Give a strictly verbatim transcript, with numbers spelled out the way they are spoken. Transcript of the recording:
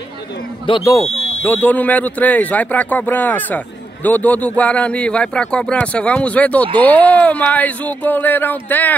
Dodô, Dodô número três, vai pra cobrança. Dodô do Guarani vai pra cobrança. Vamos ver Dodô, mas o goleirão